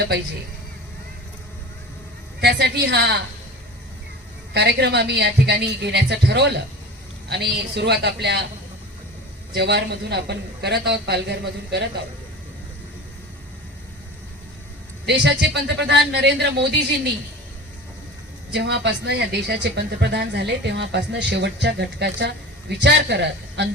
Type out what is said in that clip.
पाहिजे. त्यासाठी हा कार्यक्रम आम्ही या ठिकाणी घेण्याचं ठरवलं आणि सुरुवात आपल्या जव्हारमधून आपण करत आहोत, पालघरमधून करत आहोत. देशाचे पंतप्रधान नरेंद्र मोदीजींनी जेव्हापासनं या देशाचे पंतप्रधान झाले, तेव्हापासनं शेवटच्या घटकाचा विचार करत.